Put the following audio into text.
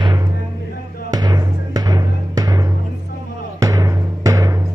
And we have the Assistant Commandant, Anushka Mala.